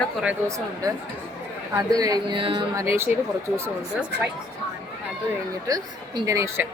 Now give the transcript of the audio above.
കുറേ ദിവസമുണ്ട്. അത് കഴിഞ്ഞ് മലേഷ്യയിൽ കുറച്ച് ദിവസമുണ്ട്. അത് കഴിഞ്ഞിട്ട് ഇന്തോനേഷ്യ.